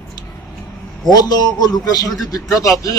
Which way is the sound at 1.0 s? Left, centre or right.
Left.